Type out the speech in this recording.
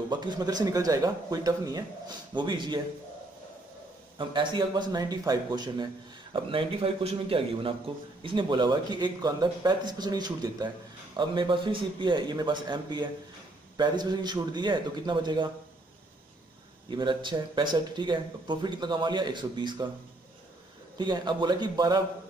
बाकी उस मेथड से निकल जाएगा, कोई टफ नहीं है, वो भी ईजी है। अब ऐसे ही आपके पास 95 क्वेश्चन है। अब 95 क्वेश्चन में क्या गिवन आपको, इसने बोला हुआ है कि एक दुकानदार 35% की छूट देता है। अब मेरे पास फिर CP है, ये मेरे पास MP है, 35% की छूट दी है तो कितना बचेगा, ये मेरा अच्छा है 65, ठीक है। प्रॉफिट कितना कमा लिया, 120 का, ठीक है। अब बोला कि 12